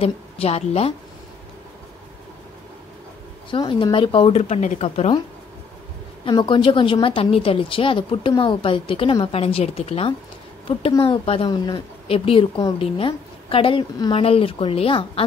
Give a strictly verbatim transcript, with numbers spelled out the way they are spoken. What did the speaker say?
ஜாரில். ஸோ இந்த மாதிரி பவுட்ரு பண்ணதுக்கப்புறம் நம்ம கொஞ்சம் கொஞ்சமாக தண்ணி தெளித்து அதை புட்டு மாவு பதத்துக்கு நம்ம பிணைஞ்சு எடுத்துக்கலாம். புட்டு மாவு பதம் ஒன்று எப்படி இருக்கும் அப்படின்னா, கடல் மணல் இருக்கும் இல்லையா?